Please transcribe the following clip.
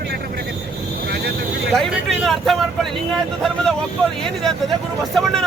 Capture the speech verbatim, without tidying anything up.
ದಯವಿಟ್ಟು ಇದನ್ನ ಅರ್ಥ ಮಾಡ್ಕೊಳ್ಳಿ. ಲಿಂಗಾಯತ ಧರ್ಮದ ಒಕ್ಕೋಲು ಏನಿದೆ ಅಂತಂದ್ರೆ ಗುರು ಬಸವಣ್ಣನ.